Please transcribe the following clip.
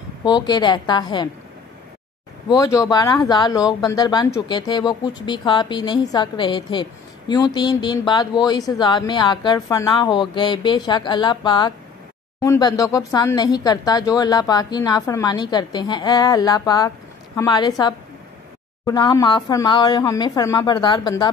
हो के रहता है। वो जो 12,000 लोग बंदर बन चुके थे वो कुछ भी खा पी नहीं सक रहे थे। यूँ 3 दिन बाद वो इस अज़ाब में आकर फना हो गए। बेशक अल्लाह पाक उन बंदों को पसंद नहीं करता जो अल्लाह पाक की नाफरमानी करते हैं। ऐ अल्लाह पाक, हमारे सब गुनाह माफ़ फरमा और हमें फरमा बरदार बंदा।